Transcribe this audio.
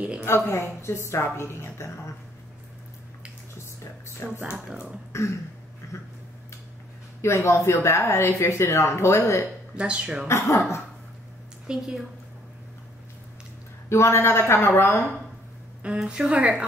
Eating it. Okay, just stop eating it then, Mom. Just stop. Feel bad though. You ain't gonna feel bad if you're sitting on the toilet. That's true. Thank you. You want another camaron? Sure.